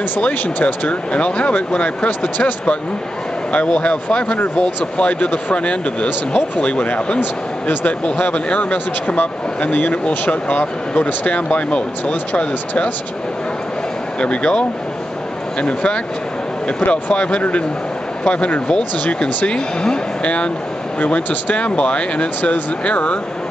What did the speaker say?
Insulation tester, and I'll have it when I press the test button, I will have 500 volts applied to the front end of this, and hopefully what happens is that we'll have an error message come up and the unit will shut off, go to standby mode. So let's try this test. There we go. And in fact, it put out 500 volts, as you can see, and we went to standby and it says error.